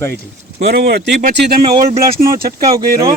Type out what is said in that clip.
કાઢી. બરોબર, તે પછી તમે ઓલ બ્લાસ્ટનો છંટકાવ કર્યો.